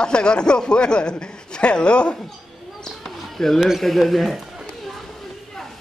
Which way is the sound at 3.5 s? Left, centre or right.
Centre.